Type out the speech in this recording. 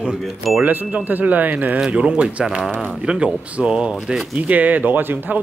모르게. 원래 순정 테슬라에는 요런 거 있잖아. 이런 게 없어. 근데 이게 너가 지금 타고